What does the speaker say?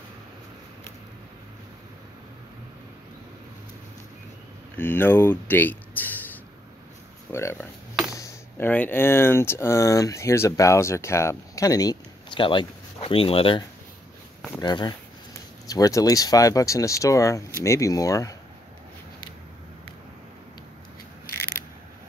No date. Whatever. All right, and here's a Bowser cab. Kind of neat. It's got like green leather. Whatever. It's worth at least $5 in the store, maybe more.